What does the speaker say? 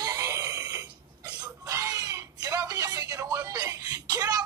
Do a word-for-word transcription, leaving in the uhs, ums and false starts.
Get over here so you get a whooping. Get over.